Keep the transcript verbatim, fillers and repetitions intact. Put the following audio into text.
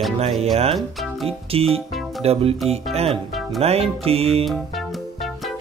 N I N E T E E N, nineteen.